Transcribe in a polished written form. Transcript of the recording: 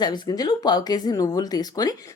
అవిసె గింజలు, పావు కేజీ నువ్వులు తీసుకొని.